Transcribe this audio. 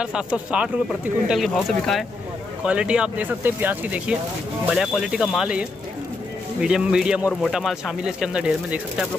760 रुपये प्रति क्विंटल के भाव से बिका है। क्वालिटी आप देख सकते हैं प्याज की, देखिए बढ़िया क्वालिटी का माल है ये। मीडियम और मोटा माल शामिल है इसके अंदर ढेर में, देख सकते हैं आप लोग।